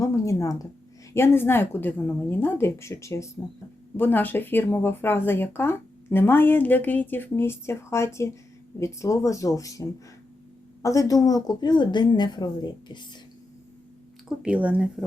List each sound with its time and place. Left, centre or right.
0.0 s speech: centre
10.8 s speech: centre
14.3 s speech: centre